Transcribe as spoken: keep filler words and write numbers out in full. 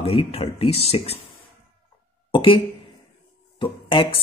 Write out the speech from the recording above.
गई thirty six. Okay, तो x।